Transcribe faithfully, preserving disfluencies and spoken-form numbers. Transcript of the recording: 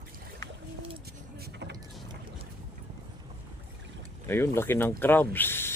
Ayun, laki ng crabs.